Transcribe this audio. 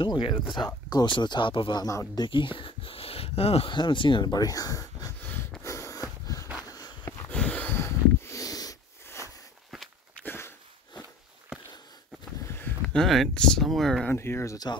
We'll get to the top, close to the top of Mount Dickey. Oh, I haven't seen anybody. All right, somewhere around here is the top.